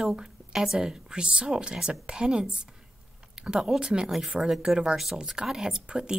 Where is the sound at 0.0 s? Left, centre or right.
Centre.